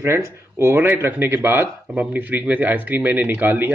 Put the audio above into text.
Friends, overnight रखने के बाद हम अपनी फ्रिज में से आइसक्रीम मैंने निकाल ली है।